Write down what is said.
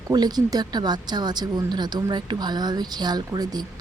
কোলে কিন্তু একটা বাচ্চাও আছে বন্ধুরা, তোমরা একটু ভালোভাবে খেয়াল করে দেখবে।